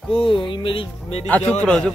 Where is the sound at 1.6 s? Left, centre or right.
Centre.